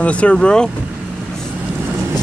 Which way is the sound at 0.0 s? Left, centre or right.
Centre.